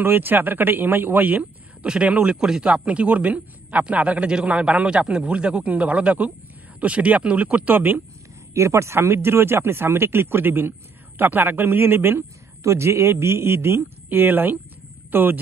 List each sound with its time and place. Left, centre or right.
0.0 s speech: right
1.9 s speech: right
8.5 s a man's voice: right
12.6 s speech: right
14.0 s speech: right